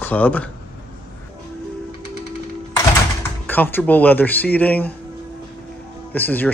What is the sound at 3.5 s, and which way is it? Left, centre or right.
Speech, centre.